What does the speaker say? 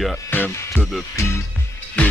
M to the P.